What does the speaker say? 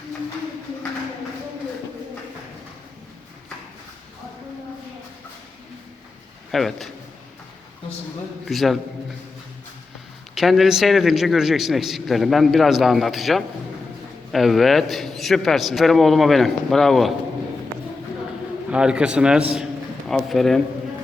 Evet. Nasıldı? Güzel. Kendini seyredince göreceksin eksiklerini. Ben biraz daha anlatacağım. Evet. Süpersin. Aferin oğluma benim. Bravo. Harikasınız. Aferin.